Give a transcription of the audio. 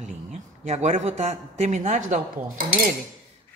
Linha. E agora eu vou terminar de dar o ponto nele.